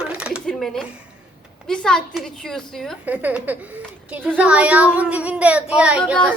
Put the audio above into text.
Bitirmeni. Bir saattir içiyor suyu. Kedi de ayağımın dibinde yatıyor Abla ben arkadaşlar.